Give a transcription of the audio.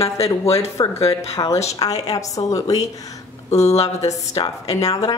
Method Wood for Good Polish. I absolutely love this stuff. And now that I'm